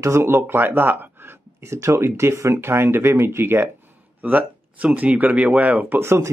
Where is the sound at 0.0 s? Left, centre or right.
Right.